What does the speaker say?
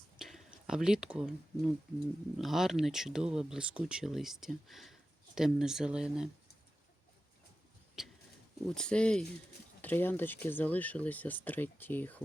А влітку, ну, гарне, чудове, блискуче листя, темне зелене. У цей трояндочки залишилися з третьої.